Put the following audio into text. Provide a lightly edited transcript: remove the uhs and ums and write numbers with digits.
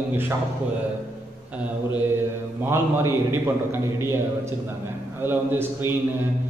இங்கே ஷாப்பு ஒரு மால் மாதிரி ரெடி பண்ணுறதுக்காண்டி ரெடியாக வச்சுருந்தாங்க. அதில் வந்து ஸ்க்ரீனு.